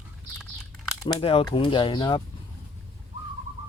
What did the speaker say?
ไม่ได้เอาถุงใหญ่นะครับ